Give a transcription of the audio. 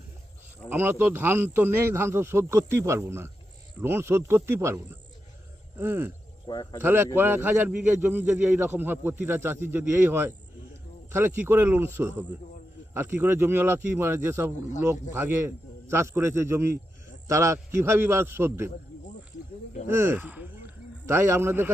আমরা তো ধান তো নেই, ধান তো শোধ করতেই পারবো না, লোন শোধ করতেই পারবো না। হ্যাঁ, তাহলে কয়েক হাজার বিঘে জমি যদি এইরকম হয়, প্রতিটা চাষির যদি এই হয়, তাহলে কি করে লোন শোধ হবে? আর কি করে জমিওয়ালা কি মানে যেসব লোক ভাগে চাষ করেছে জমি, তারা কীভাবেই বা শোধ দেবে? হ্যাঁ, তাই আপনাদের কাছে।